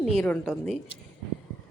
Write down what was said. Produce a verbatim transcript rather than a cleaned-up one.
నీరు ఉంటుంది.